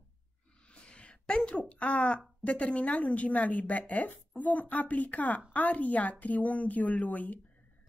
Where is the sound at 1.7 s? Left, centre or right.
Left.